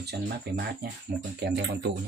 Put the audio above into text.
Chân mát về mát nhé, một con kèm theo con tụ nhé.